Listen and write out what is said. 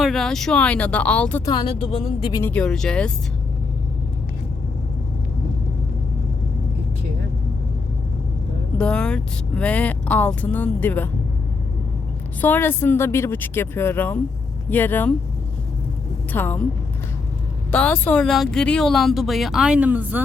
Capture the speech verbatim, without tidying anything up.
Sonra şu aynada altı tane dubanın dibini göreceğiz. iki, dört ve altının dibi. Sonrasında bir buçuk yapıyorum. Yarım, tam. Daha sonra gri olan dubayı aynamızın